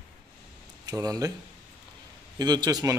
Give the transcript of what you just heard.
చూడండి, ఇది వచ్చేసి మన.